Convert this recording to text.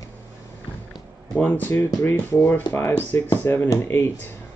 1, 2, 3, 4, 5, 6, 7, and 8.